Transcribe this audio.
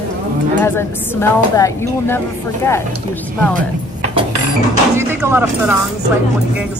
It has a smell that you will never forget if you smell it. Do you think a lot of Farangs like when gangs